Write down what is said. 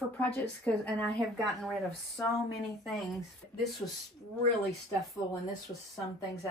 For projects, and I have gotten rid of so many things. This was really stufful, and this was some things